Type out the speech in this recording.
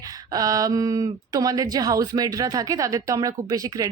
তোমাদের যে হাউসমেটরা থাকে তাদের তো আমরা খুব বেশি ক্রেডিট।